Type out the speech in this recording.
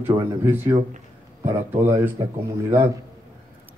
Mucho beneficio para toda esta comunidad.